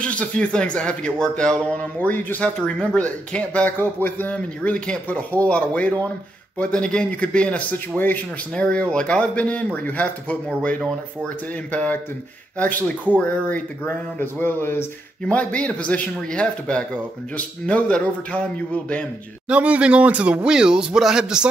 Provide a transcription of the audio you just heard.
There's just a few things that have to get worked out on them, or you just have to remember that you can't back up with them and you really can't put a whole lot of weight on them. But then again, you could be in a situation or scenario like I've been in where you have to put more weight on it for it to impact and actually core aerate the ground, as well as you might be in a position where you have to back up, and just know that over time you will damage it. Now moving on to the wheels, what I have decided